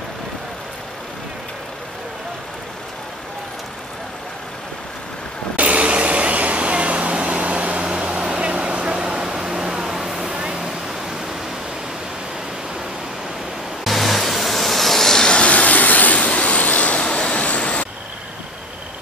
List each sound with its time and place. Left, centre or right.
5.6 s vehicle: right; by 10.3 s centre
10.3 s waterfall: right
13.8 s vehicle: centre
15.4 s vehicle: left